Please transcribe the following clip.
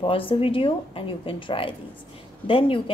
Pause the video and you can try these. Then you can